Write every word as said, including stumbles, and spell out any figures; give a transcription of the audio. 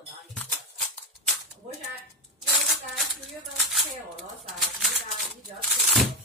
我想，要是讲九月份开学了啥，伊讲伊不要开学。